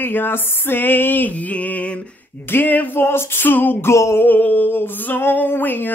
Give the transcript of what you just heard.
We are saying, give us 2 goals. Oh, we